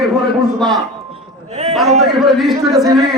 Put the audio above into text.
পরে বুঝবা, 12 তারিখের পরে লিস্ট হইতেছে।